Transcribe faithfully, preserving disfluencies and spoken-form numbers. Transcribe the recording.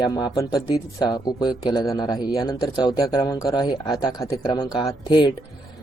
या मापन पद्धतीचा उपयोग केला जाणार आहे. यानंतर चौथ्या क्रमांकावर आहे, आता खाते क्रमांक हा थेट.